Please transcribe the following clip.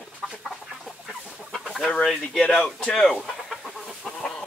They're ready to get out too.